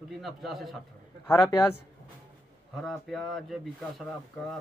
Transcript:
पुदीना 50 से 60 रुपये। हरा प्याज? हरा प्याज बिका सर आपका।